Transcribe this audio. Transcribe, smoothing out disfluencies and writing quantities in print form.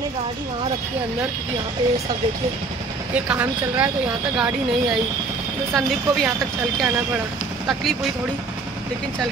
गाड़ी वहाँ रखी है अंदर, क्योंकि यहाँ पे सब देखिए ये काम चल रहा है, तो यहाँ तक गाड़ी नहीं आई, तो संदीप को भी यहाँ तक चल के आना पड़ा। तकलीफ हुई थोड़ी, लेकिन चल।